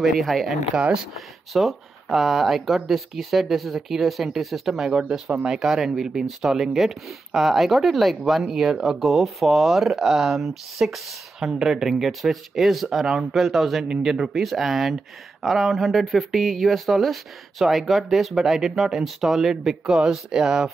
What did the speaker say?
Very high-end cars. So I got this keyset. This is a keyless entry system. I got this for my car and we'll be installing it. I got it like 1 year ago for 600 ringgits, which is around 12,000 Indian rupees and around 150 US dollars. So I got this, but I did not install it because